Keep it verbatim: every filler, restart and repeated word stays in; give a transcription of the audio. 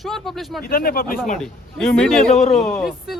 Sure publish ಮಾಡಿ. ಇದನ್ನೇ publish ಮಾಡಿ ನೀವು ಮೀಡಿಯಾದವರು.